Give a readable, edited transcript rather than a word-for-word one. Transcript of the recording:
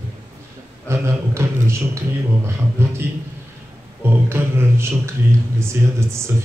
أنا أكرر شكري ومحبتي، وأكرر شكري لسيادة السفير.